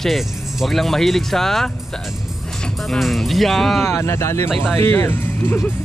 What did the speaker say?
Wag lang mahilig sa... Saan? Yeah, nadali mo. Tayo dyan.